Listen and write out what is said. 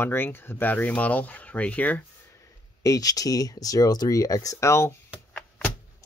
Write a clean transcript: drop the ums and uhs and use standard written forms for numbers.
Wondering, the battery model right here, HT03XL.